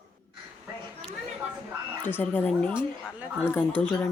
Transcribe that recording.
చూసారు కదండి వాళ్ళ గంతులు చూడండి.